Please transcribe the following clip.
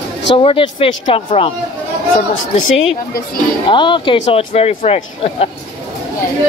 So where did fish come from? From the sea? From the sea. Oh, okay, so it's very fresh. Yes.